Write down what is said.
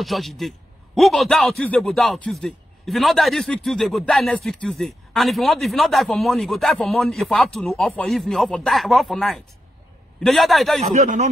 Judge the day. Who go die on Tuesday, go die on Tuesday. If you not die this week Tuesday, go die next week Tuesday. And if you not die for morning, go die for morning, for afternoon, or for evening, or for die, or for night. You dey hear that I tell you so?